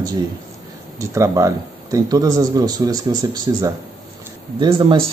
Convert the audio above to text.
De trabalho. Tem todas as grossuras que você precisar. Desde a mais